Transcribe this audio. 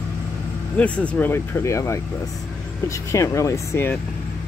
This is really pretty. I like this, but you can't really see it.